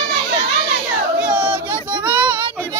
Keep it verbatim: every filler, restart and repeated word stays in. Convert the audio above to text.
Yo, Jesu.